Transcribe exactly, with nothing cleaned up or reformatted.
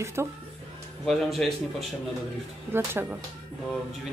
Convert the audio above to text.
Driftu? Uważam, że jest niepotrzebna do driftu. Dlaczego? Bo w